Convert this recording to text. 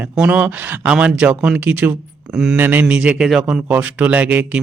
কোনো আমার যখন কিছু মানে নিজেকে যখন কষ্ট লাগে।